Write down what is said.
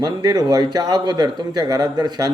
मंदिर व्हायच्या अगोदर तुमच्या घरात जर शांती.